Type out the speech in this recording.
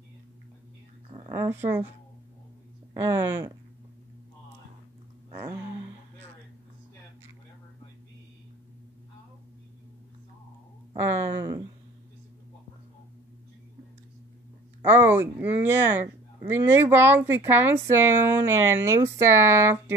Also, oh yeah, the new vlogs be coming soon and new stuff.